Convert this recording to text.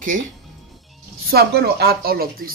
Okay, so I'm going to add all of this.